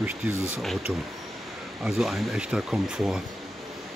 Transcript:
Durch dieses Auto. Also ein echter Komfort.